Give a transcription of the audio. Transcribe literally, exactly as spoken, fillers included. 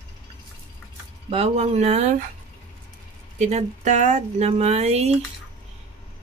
Bawang na tinadtad na may.